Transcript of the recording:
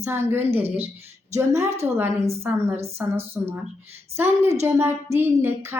İnsan gönderir, cömert olan insanları sana sunar. Sen de cömertliğinle.